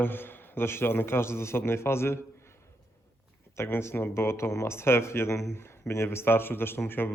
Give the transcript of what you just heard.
Zasilany każdy z osobnej fazy. Tak więc no, było to must have. Jeden by nie wystarczył, zresztą musiałby.